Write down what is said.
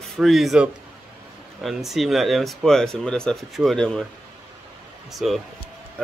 Freeze up and seem like them spoil, so I just have to throw them away. So.